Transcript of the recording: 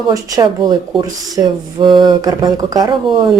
Ще були курси в Карпенко-Карого.